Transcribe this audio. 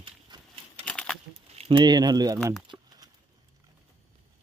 ນີ້ເຫັນເລືອດມັນ.